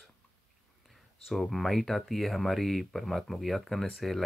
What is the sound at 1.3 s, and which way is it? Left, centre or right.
Speech, centre.